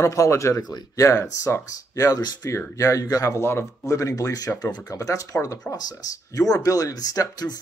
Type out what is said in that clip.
Unapologetically. Yeah, it sucks. Yeah, there's fear. Yeah, you got to have a lot of limiting beliefs you have to overcome, but that's part of the process. Your ability to step through